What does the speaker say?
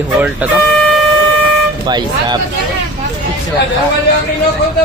Halt હતો ભાઈ સાહેબ.